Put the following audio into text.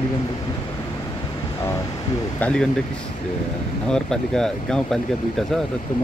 यो कालीगण्डकी नगरपालिका गाउँपालिका दुईटा छ र त्यो।